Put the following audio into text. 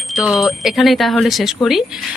তো এখানেই তাহলে শেষ করি।